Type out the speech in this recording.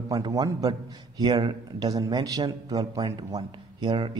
12.1, but here doesn't mention 12.1. Here